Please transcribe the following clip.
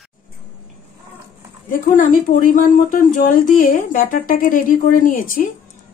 দেখুন, আমি পরিমাণ মতন জল দিয়ে ব্যাটারটাকে রেডি করে নিয়েছি।